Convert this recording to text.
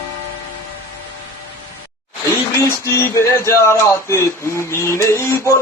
এই বৃষ্টি ভেজা রাতে তুমি নেই।